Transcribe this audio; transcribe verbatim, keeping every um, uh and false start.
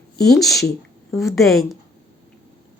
інші – вдень.